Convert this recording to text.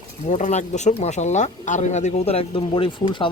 মোটা নাক দর্শক মাশাআল্লাহ। আর মাদি কবুতর একদম বডি ফুল সাদা।